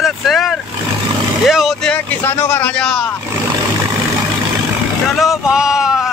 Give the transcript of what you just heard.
शेर, ये होते हैं किसानों का राजा। चलो भाई।